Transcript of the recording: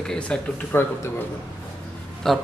এই সাইড ডোরটি ক্রয় করতে পারবেন। তারপর।